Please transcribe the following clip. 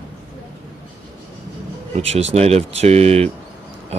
which is native to